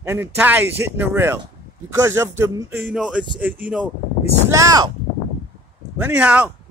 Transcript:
And the tires hitting the rail because of the, you know, it's loud. Anyhow,